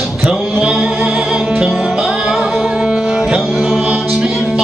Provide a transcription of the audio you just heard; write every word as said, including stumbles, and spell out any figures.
Come on, come on, come watch me.